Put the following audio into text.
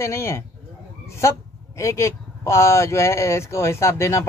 नहीं है, सब एक एक जो है इसको हिसाब देना।